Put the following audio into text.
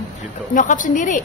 Gitu. Nyokap sendiri?